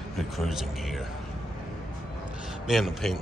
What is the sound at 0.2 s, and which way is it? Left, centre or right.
Speech, centre.